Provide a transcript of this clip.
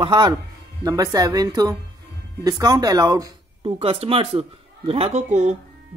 बाहर। Number 7, discount allowed to customers, ग्राहकों को।